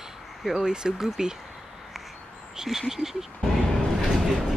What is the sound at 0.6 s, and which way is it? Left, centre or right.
Speech, centre.